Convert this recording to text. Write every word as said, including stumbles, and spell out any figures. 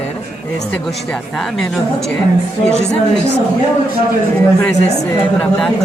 Z tego świata, mianowicie Jerzy Zawilski, prezes, prawda,